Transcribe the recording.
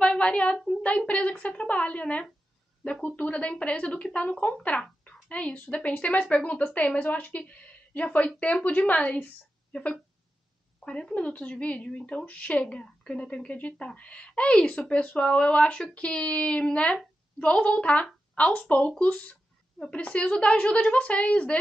Vai variar da empresa que você trabalha, né? Da cultura da empresa e do que tá no contrato. É isso, depende. Tem mais perguntas? Tem, mas eu acho que já foi tempo demais. Já foi 40 minutos de vídeo, então chega, porque eu ainda tenho que editar. É isso, pessoal. Eu acho que, né, vou voltar aos poucos. Eu preciso da ajuda de vocês.